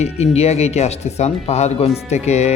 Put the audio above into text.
India গেটে আসতে চান, পাহাড়গঞ্জ থেকে